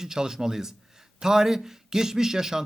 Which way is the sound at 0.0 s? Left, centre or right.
Centre.